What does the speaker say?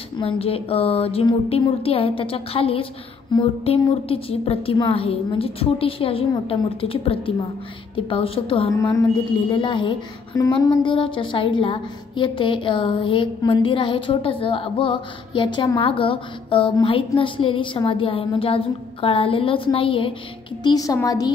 म्हणजे जी मोठी मूर्ती आहे त्याच्या खालीच मोठी मूर्तीची प्रतिमा आहे, म्हणजे छोटीशी अशी मोठ्या मूर्तीची प्रतिमा. ती पाहू शकतो. हनुमान मंदिर लिहिलेलं आहे. हनुमान मंदिराच्या साईडला येथे हे एक मंदिर आहे छोटंसं व याच्या मागं माहीत नसलेली समाधी आहे, म्हणजे अजून कळालेलंच नाहीये की ती समाधी.